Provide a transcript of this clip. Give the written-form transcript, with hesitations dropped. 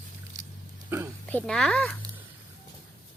เผ็ดนะ